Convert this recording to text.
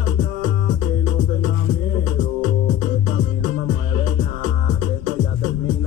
Que no tenga miedo, que esto a mí no me mueve nada, que esto ya termina.